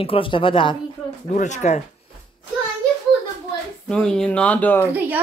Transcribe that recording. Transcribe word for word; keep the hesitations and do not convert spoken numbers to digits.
Не кровь, это вода. Не кровь, это дурочка. Все, не буду больше. Ну и не надо. Да я.